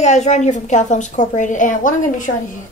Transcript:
Hey guys, Ryan here from CalFilms Incorporated, and what I'm going to be showing you